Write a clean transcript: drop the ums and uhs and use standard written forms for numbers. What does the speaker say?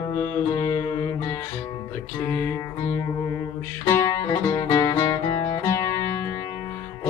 Kuş.